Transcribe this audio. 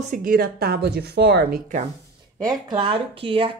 Seguir a tábua de fórmica, é claro que